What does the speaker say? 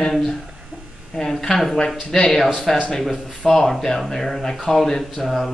And kind of like today, I was fascinated with the fog down there, and I called it